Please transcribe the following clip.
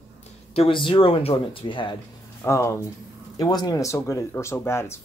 There was zero enjoyment to be had. It wasn't even so good or so bad it's